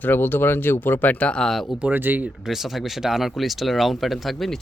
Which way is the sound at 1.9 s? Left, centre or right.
Right.